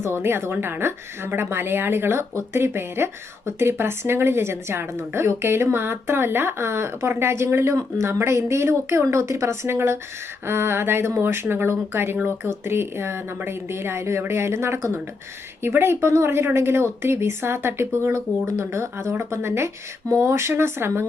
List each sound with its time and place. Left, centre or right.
0.0 s a woman's voice: right